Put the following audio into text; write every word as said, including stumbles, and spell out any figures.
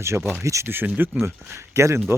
Acaba hiç düşündük mü? Gelin.